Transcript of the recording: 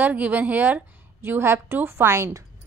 Given here, you have to find.